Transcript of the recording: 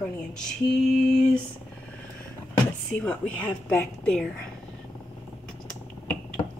Macaroni and cheese. Let's see what we have back there.